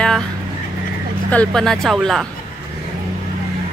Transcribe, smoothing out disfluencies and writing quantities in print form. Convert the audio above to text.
Kalpana Chawla.